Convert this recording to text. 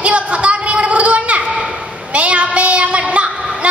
දිව කතා කිරීමට පුරුදු වන්න. මේ අපේ යම.